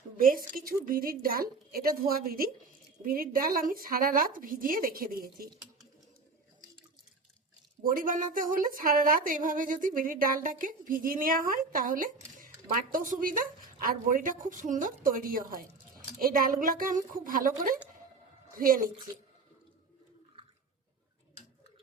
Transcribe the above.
বেশ কিছু বিড়ির ডাল, এটা ধোয়া বিড়ির ডাল আমি সারা রাত ভিজিয়ে রেখে দিয়েছি। বড়ি বানাতে হলে সারা রাত এইভাবে যদি বিড়ির ডালটাকে ভিজিয়ে নেওয়া হয় তাহলে বাটতেও সুবিধা আর বড়িটা খুব সুন্দর তৈরিও হয়। এই ডালগুলোকে আমি খুব ভালো করে ধুয়ে নিচ্ছি।